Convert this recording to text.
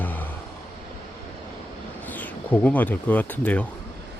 고구마 될 것 같은데요.